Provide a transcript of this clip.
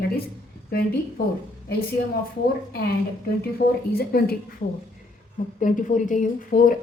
That is 24. LCM of 4 and 24 is 24. Mug 24 इथे घेऊ. Four.